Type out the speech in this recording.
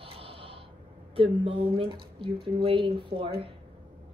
The moment you've been waiting for.